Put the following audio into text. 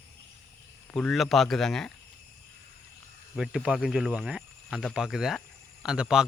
ஃபுல்லாக பாக்குதாங்க, வெட்டு பாக்குன்னு சொல்லுவாங்க. அந்த பாக்கு தான். அந்த பாக்கு.